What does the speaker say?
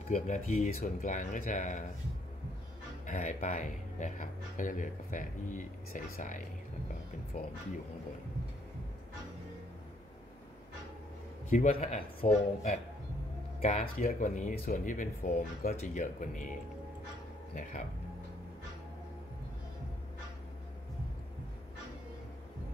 เกือบนาทีส่วนกลางก็จะ หายไปนะครับก็จะเหลือกาแฟที่ใสๆแล้วก็เป็นโฟมที่อยู่ข้างบน คิดว่าถ้าอัดโฟมอัด ก๊าซเยอะกว่านี้ส่วนที่เป็นโฟมก็จะเยอะกว่านี้ นะครับ